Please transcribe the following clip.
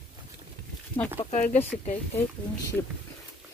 Nagpakarga si Kay Kay Friendship.